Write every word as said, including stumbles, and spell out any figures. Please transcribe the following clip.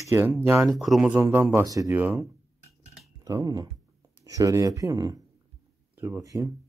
Gen yani kromozomdan bahsediyor. Tamam mı? Şöyle yapayım mı? Dur bakayım.